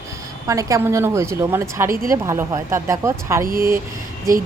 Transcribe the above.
মানে কেমন যেন হয়েছিল, মানে ছাড়িয়ে দিলে ভালো হয়। তার দেখো ছাড়িয়ে যেই।